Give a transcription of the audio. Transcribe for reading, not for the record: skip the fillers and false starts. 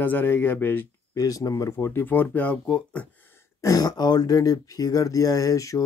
नजर आएगा page number 44 पे आपको ऑलरेडी फिगर दिया है, शो।